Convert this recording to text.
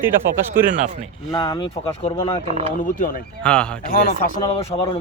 এটা ফোকাস করেন না আপনি। না, আমি ফোকাস করব না, কেন অনুভূতি অনেক। হ্যাঁ হ্যাঁ, ঠিক আছে। এখন পার্সোনাল ভাবে সবার।